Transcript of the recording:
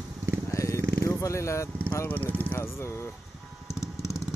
Etu phale la bhal para nadikha ase.